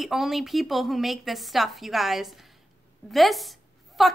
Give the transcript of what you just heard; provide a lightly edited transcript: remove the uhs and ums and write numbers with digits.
The only people who make this stuff, you guys. This